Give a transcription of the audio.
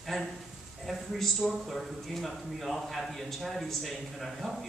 And every store clerk who came up to me all happy and chatty saying, "Can I help you?"